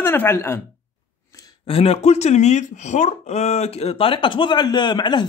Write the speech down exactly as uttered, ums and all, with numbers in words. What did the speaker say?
ماذا نفعل الآن؟ هنا كل تلميذ حر آه، طريقة وضع معناه.